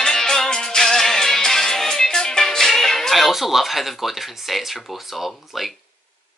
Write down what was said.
I also love how they've got different sets for both songs. Like,